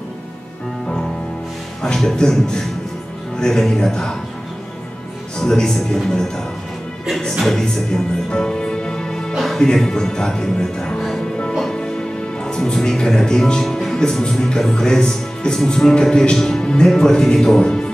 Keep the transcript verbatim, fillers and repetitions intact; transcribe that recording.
Așteptând revenirea Ta. Slăvit să fie numele Tău. Slăvit să fie numele Tău. Binecuvântat e numele Tău. Îți mulțumim că ne atingi, îți mulțumim că lucrezi, îți mulțumim că Tu ești nepărtinitor.